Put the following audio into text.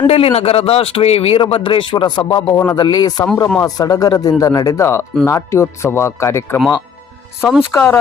ದಾಂಡೇಲಿ ನಗರದ ಶ್ರೀ ವೀರಭದ್ರೇಶ್ವರ ಸಭಾಭವನದಲ್ಲಿ ಸಂಭ್ರಮ ಸಡಗರದಿಂದ ನಡೆದ ನಾಟ್ಯೋತ್ಸವ ಕಾರ್ಯಕ್ರಮ. ಸಂಸ್ಕಾರ.